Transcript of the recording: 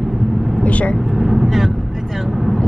You sure? No, I don't.